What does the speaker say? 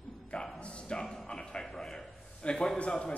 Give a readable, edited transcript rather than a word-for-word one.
Got stuck on a typewriter. And I point this out to my